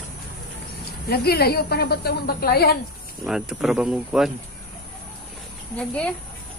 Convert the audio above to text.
Lagi layo para ba itong Baclayan? Madto para ba mo kuan? Lagi.